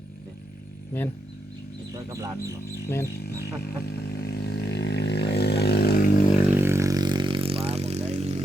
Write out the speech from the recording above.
แม่น เฮ็ดซอยกับหลานบ่ แม่น ปลาหม่องใด